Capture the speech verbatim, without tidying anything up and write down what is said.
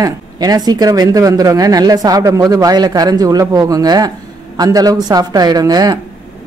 ஏன்னா சீக்கிரம் வெந்து வந்துடுங்க. நல்லா சாப்பிடும் போது வாயில் கரைஞ்சி உள்ளே போகுங்க. அந்த அளவுக்கு சாஃப்ட் ஆகிடுங்க.